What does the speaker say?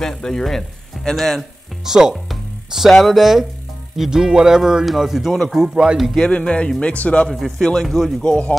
Event that you're in. And then, so Saturday, you do whatever, you know, if you're doing a group ride, you get in there, you mix it up. If you're feeling good, you go hard.